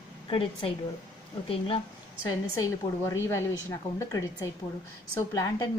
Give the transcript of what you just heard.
Credit side வரும், ஓகேங்களா? So எந்த சைடில் போடுவோம்? Revaluation account credit side போடுவோம். So plant and